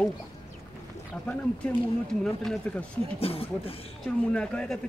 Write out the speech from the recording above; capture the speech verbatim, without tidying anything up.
Uku hapana mutemo unoti munhu anofanira kupfeka sutu kunovhota. Chero munhu akauya akapfeka.